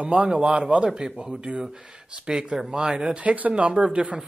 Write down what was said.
Among a lot of other people who do speak their mind. And it takes a number of different